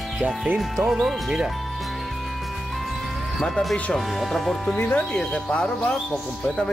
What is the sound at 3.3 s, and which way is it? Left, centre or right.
Speech, centre.